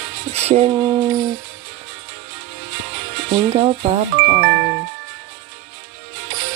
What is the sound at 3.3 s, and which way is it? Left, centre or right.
Speech, right.